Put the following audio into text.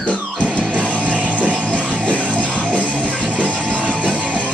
(no speech)